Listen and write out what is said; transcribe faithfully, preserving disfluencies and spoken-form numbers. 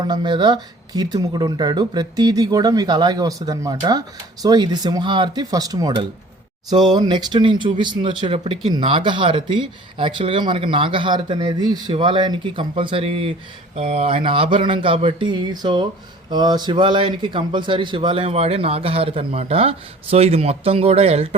మీద కీర్తిముఖుడు ఉంటాడు. ప్రతిదీ కూడా మీకు అలాగే వస్తుంది అనమాట. సో ఇది సింహహారతి first model. So next నేను చూపిస్తుంది వచ్చేటప్పటికి నాగహారతి. యాక్చువల్గా మనకి నాగహారతి అనేది శివాలయానికి కంపల్సరీ ఆయన ఆభరణం కాబట్టి, సో ఆ, శివాలయానికి కంపల్సరీ శివాలయం వాడే నాగహారతి అనమాట. సో ఇది మొత్తం కూడా ఎలక్ట్రానిక్.